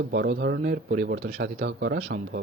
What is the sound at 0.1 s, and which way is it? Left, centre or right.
Speech, right.